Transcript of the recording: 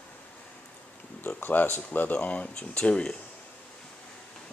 The classic leather orange interior.